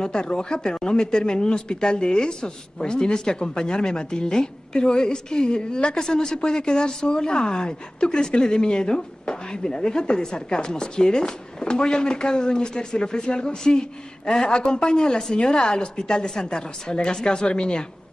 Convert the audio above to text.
Nota roja, pero no meterme en un hospital de esos. Pues tienes que acompañarme, Matilde. Pero es que la casa no se puede quedar sola. Ay, ¿tú crees que le dé miedo? Ay, mira, déjate de sarcasmos, ¿quieres? Voy al mercado, doña Esther. ¿Se le ofrece algo? Sí, acompaña a la señora al hospital de Santa Rosa. No le hagas caso, Herminia.